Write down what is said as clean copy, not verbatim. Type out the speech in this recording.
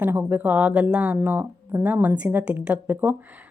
ಹೋಗಬೇಕು. ಆಗಲ್ಲ ಅನ್ನೋದನ್ನು ಮನಸ್ಸಿಂದ ತೆಗೆದಾಕಬೇಕು.